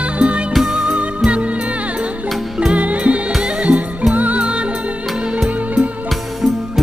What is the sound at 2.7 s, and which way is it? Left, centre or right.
Music, right.